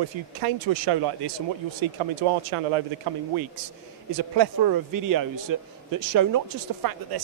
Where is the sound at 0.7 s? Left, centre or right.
Right.